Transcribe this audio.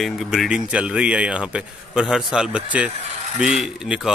इनकी ब्रीडिंग चल रही है यहाँ पे, और हर साल बच्चे भी निकाल।